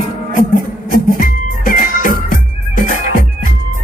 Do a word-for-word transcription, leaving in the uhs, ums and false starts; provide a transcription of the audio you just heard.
(no speech)